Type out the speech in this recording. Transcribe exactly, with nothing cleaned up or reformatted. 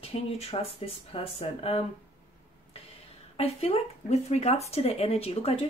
Can you trust this person? Um, I feel like with regards to the energy, look, I do